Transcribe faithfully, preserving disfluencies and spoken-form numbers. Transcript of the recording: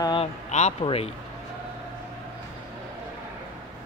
Uh, operate.